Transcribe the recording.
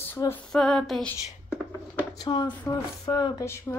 Refurbish. Time for refurbishment.